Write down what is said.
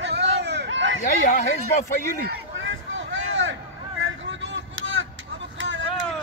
Ja, handsbal van jullie.